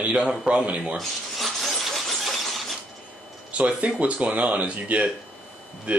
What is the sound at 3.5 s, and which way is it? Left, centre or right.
Speech, right.